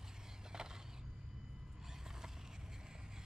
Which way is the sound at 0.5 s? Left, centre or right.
Centre.